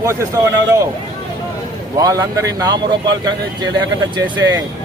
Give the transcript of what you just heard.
పోషిస్తూ ఉన్నారో వాళ్ళందరి నామరూపాలు లేకుండా చేసే.